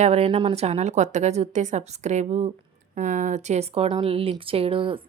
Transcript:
ఎవరైనా మన ఛానల్ కొత్తగా చూస్తే సబ్స్క్రైబ్ చేసుకోవడం, లింక్ చేయడం.